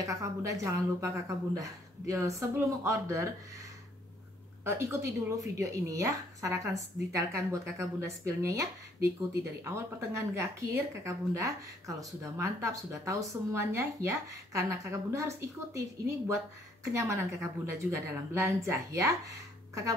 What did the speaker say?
Kakak Bunda jangan lupa kakak Bunda sebelum mengorder ikuti dulu video ini ya. Sarah akan detailkan buat kakak Bunda spillnya ya. Diikuti dari awal, pertengahan, ke akhir kakak Bunda. Kalau sudah mantap, sudah tahu semuanya ya. Karena kakak Bunda harus ikuti. Ini buat kenyamanan kakak Bunda juga dalam belanja ya. Kakak.